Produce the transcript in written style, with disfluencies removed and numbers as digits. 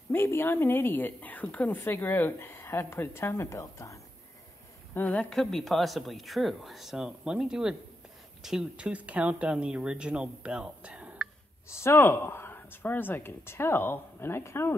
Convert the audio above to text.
Maybe I'm an idiot who couldn't figure out how to put a timing belt on. Now, that could be possibly true. So let me do a tooth count on the original belt. So, as far as I can tell, and I counted.